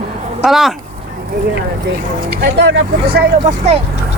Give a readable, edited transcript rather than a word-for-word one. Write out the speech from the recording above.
Ano? Ito, napunta sa iyo, baste.